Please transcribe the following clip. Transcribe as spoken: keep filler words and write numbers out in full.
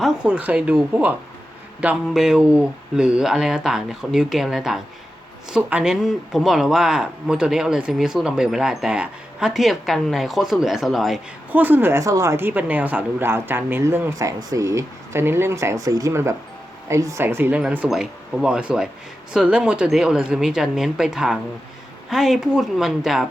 ถ้าคุณเคยดูพวก ดัมเบลหรืออะไรต่างๆเนี่ยนิวเกมอะไรต่าง สู้อันนี้ผมบอกเลยว่าโมโจเดะโอเรซึมิสู้ดัมเบลไม่ได้แต่ถ้าเทียบกันในโคตรสู้เหลือแอสลอยโคตรสู้เหลือแอสลอยที่เป็นแนวสาวดูดาวจะเน้นเรื่องแสงสีจะเน้นเรื่องแสงสีที่มันแบบไอแสงสีเรื่องนั้นสวย ผมบอกเลยสวย ส่วนเรื่องโมโจเดะโอเรซึมิจะเน้นไปทาง ให้พูดมันจะ